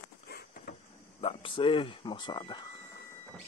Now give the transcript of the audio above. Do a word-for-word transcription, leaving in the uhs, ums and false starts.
Dá pra você, moçada.